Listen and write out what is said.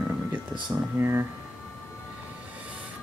Let me get this on here.